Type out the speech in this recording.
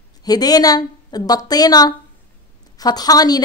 هدينا، اتبطينا، فطحاني.